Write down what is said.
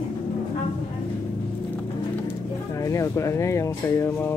Nah, ini Al-Qur'annya yang saya mau.